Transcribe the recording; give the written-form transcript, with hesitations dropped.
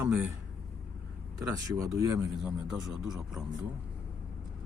Teraz się ładujemy, więc mamy dużo, dużo prądu.